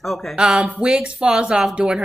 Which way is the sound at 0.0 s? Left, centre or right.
Centre.